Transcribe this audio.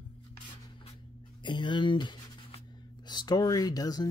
And the story doesn't